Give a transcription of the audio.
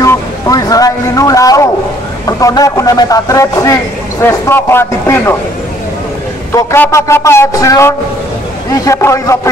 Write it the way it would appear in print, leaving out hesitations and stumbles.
Του Ισραηλινού λαού που τον έχουν μετατρέψει σε στόχο αντιπίνων. Το ΚΚΕ είχε προειδοποιήσει.